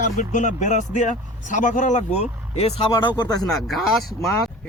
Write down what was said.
Carpet গোনা বেরাস দিয়া সাবা করা লাগবো, এই সাবাটাও করতেছে না, ঘাস মাছ।